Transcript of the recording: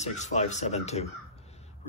6572.